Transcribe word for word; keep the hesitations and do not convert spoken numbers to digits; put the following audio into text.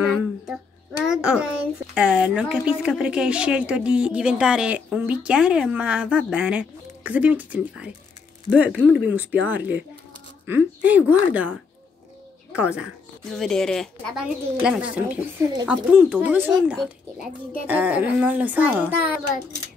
Oh, eh, non capisco perché hai scelto di diventare un bicchiere, ma va bene. Cosa abbiamo intenzione di fare? Beh, prima dobbiamo spiarle. Mm? Eh, guarda! Cosa? Devo vedere. Là non ci sono più. Appunto, dove sono andate? Eh, non lo so.